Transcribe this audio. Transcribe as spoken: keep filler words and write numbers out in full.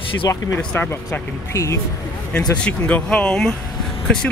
She's walking me to Starbucks so I can pee and so she can go home because she